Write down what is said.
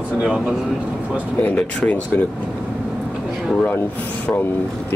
And the train's going to run from